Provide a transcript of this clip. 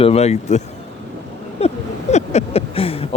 Ömer gitti.